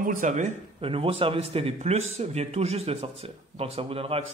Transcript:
Comme vous le savez, le nouveau service TV Plus vient tout juste de sortir. Donc ça vous donnera accès.